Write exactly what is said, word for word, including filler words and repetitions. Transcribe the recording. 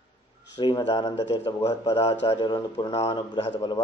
ಶ್ರೀಮದಾನಂದತೀರ್ಥ ಭಗವತ್ಪಾದಾಚಾರ್ಯರೊಂದು ಪೂರ್ಣಾನುಗ್ರಹದ ಫಲವಾಗಿ.